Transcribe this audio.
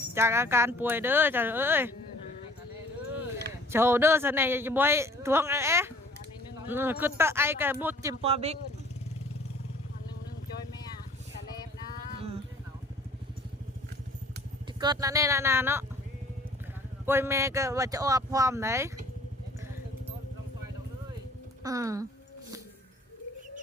จากอาการป่วยเด้อจ้ะเอ้ย โชว์เด้อสเน่ห์จะบ่อยทวงเอ๊ะ คือตะไอกะมุดจิมปอบิ๊ก จะเกิดนะแน่นะนาเนาะ กล้วยแม่ก็ว่าจะออกพร้อมไหน